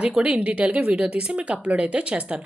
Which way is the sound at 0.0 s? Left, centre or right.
Right.